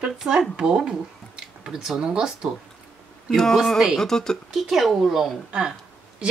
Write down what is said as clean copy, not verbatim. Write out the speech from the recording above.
A produção é bobo. A produção não gostou. Eu gostei. O que é o oolong? Ah.